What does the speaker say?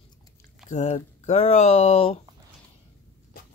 Good girl.